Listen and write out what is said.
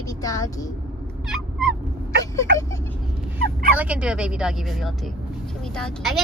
Baby doggy. Ella can do a baby doggy really well too. Baby doggy. I can.